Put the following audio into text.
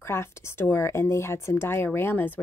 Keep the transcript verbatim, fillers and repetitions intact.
craft store, and they had some dioramas where